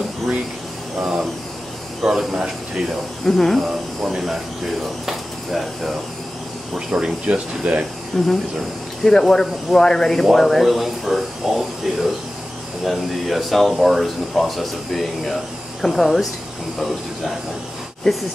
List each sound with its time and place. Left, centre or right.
2.0 s speech: centre
3.3 s speech: centre
3.6 s speech: centre
6.9 s speech: right
8.1 s speech: centre
18.1 s speech: centre